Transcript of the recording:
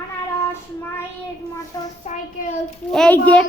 আনারস, mic, motor cycle. এই যে।